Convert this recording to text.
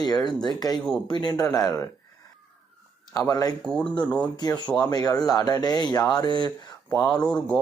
எழுந்து கைகூப்பி நின்றனர். அவர்களை கூர்ந்து நோக்கிய சுவாமிகள், அடடே, யாரு? பாலூர்.